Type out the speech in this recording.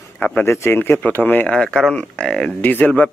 আপনাদের চেইনকে প্রথমে, কারণ ডিজেল বা